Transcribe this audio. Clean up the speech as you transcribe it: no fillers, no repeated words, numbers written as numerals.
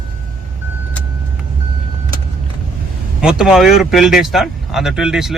மொத்தமாகவே ஒரு 12 டேஸ் தான். அந்த 12 டேஸில்.